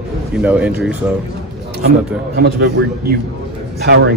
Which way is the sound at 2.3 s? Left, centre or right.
Right.